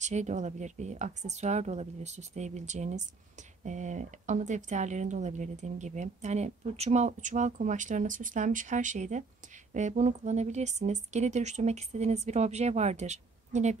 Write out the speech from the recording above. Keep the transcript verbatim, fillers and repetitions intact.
Şey de olabilir, bir aksesuar da olabilir süsleyebileceğiniz. E, anı defterlerinde olabilir dediğim gibi. Yani bu çuval, çuval kumaşlarına süslenmiş her şeyde e, bunu kullanabilirsiniz. Geri dönüştürmek istediğiniz bir obje vardır. Yine.